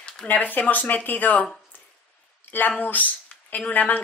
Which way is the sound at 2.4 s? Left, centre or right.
Left.